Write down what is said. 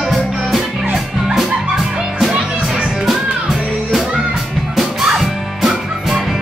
Transistor radio.